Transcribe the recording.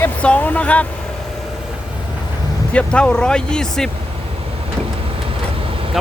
F2 นะครับ เทียบเท่า 120